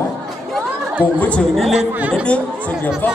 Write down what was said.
Cùng với sự đi lên của đất nước, sự nghiệp giáo.